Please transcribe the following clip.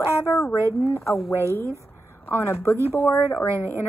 Ever ridden a wave on a boogie board or in the